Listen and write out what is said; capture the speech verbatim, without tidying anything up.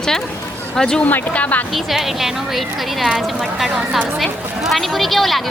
છે. હજુ મટકા બાકી છે, એટલે એનો વેઇટ કરી રહ્યા છે. મટકા ટોસ આવશે. પાણીપુરી કેવો લાગ્યો?